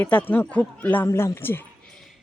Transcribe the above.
येतात ना खूप लांब लांबचे.